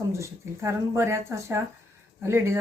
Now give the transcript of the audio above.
समजू शकतील, कारण बऱ्याच अशा लेडीज.